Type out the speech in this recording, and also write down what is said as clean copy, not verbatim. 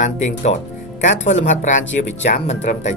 ទៀងទាត់ការធ្វើលំហាត់ប្រាណជាប្រចាំមិនត្រឹមតែ